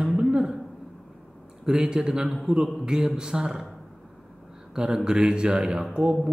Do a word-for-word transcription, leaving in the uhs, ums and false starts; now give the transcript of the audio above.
Yang benar. Gereja dengan huruf G besar. Karena gereja Yakobus,